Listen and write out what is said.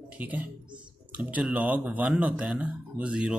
ठीक है। अब जो log 1 होता है ना वो 0।